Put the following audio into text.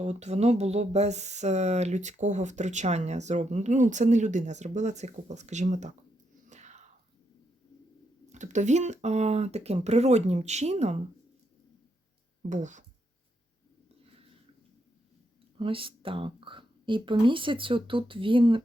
От воно було без людського втручання зроблено. Ну, це не людина зробила цей купол, скажімо так. Тобто він таким природнім чином був. Ось так. І по місяцю тут він.